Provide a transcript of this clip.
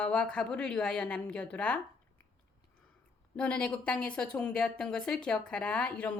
과부를 위하여 남겨두라. 너는 애굽 땅에서 종되었던 것을 기억하라. 이러므로.